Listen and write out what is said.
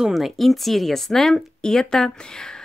Интересная. Это